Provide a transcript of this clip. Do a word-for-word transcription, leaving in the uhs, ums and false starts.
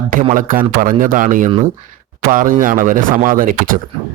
അളക്കാൻ പറഞ്ഞതാണ് എന്ന് പറഞ്ഞാണ് അവരെ സമാധാനിപ്പിച്ചത്.